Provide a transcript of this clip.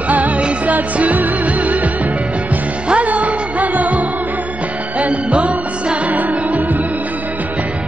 挨拶。 Hello, hello and モさん。